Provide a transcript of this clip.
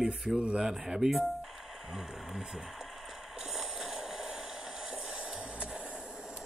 Feel that heavy? Okay, let me see.